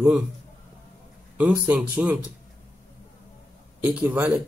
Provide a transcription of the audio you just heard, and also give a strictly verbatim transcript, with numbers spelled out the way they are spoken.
Um, um centímetro equivale a